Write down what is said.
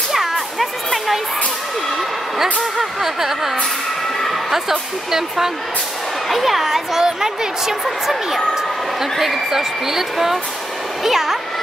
Ja, das ist mein neues Handy. Hast du auch guten Empfang? Ja, also mein Bildschirm funktioniert. Okay, gibt's da Spiele drauf? Ja.